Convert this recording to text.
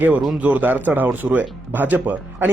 जागेवरून जोरदार चढाओढ सुरू आहे. भाजप आणि